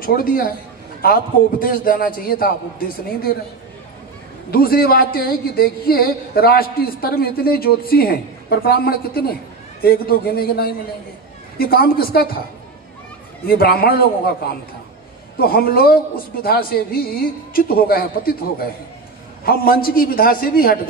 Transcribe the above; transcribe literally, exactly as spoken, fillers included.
छोड़ दिया है। आपको उपदेश देना चाहिए था, आप उपदेश नहीं दे रहे। दूसरी बात यह है कि देखिए, राष्ट्रीय स्तर में इतने ज्योतिषी हैं पर ब्राह्मण कितने? एक दो गिने गिनाए मिलेंगे। ये काम किसका था? ये ब्राह्मण लोगों का काम था। तो हम लोग उस विधा से भी च्युत हो गए हैं, पतित हो गए हैं। हम मंच की विधा से भी हट गए।